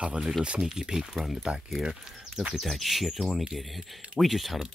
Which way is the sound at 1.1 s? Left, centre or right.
Centre.